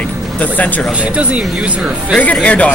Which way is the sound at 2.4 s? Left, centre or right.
Centre.